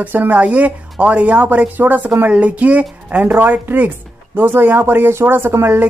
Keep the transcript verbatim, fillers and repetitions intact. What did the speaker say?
Section में आइए और यहाँ पर एक छोटा सा कमेंट लिखिए एंड्रॉयड ट्रिक्स। दोस्तों यहाँ पर ये छोटा सा कमेंट लिख।